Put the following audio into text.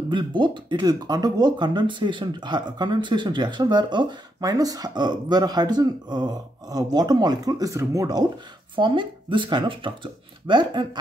Will both, it will undergo a condensation reaction where a hydrogen water molecule is removed out, forming this kind of structure, where an